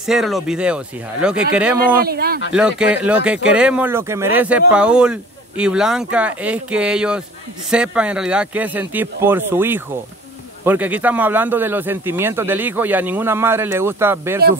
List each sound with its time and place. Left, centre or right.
0.0 s speech: centre
2.0 s speech: right
2.5 s speech: centre